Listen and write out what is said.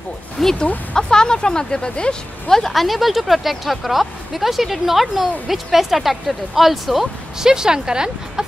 Neetu, a farmer from Madhya Pradesh, was unable to protect her crop because she did not know which pest attacked it. Also, Shiv Shankaran, a